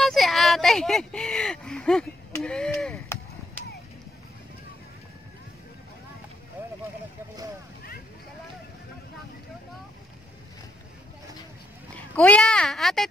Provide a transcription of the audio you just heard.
Si ate. Kuya, ate.